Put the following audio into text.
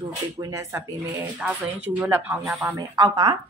ပေကွင်းနဲ့ဆက်ပေးမယ်။ဒါဆိုရင်ရိုးရိုးလက်ဖောင်းရပါမယ်။အောက်က